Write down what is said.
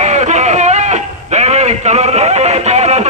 Devi, kabar.